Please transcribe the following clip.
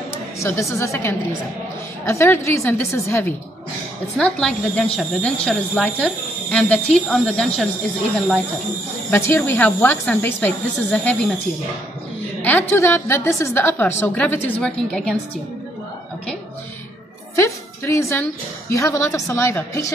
So this is a second reason. A third reason, this is heavy. It's not like the denture. The denture is lighter and the teeth on the dentures is even lighter. But here we have wax and base plate. This is a heavy material. Add to that that this is the upper, so gravity is working against you. Okay? Fifth reason, you have a lot of saliva. Patient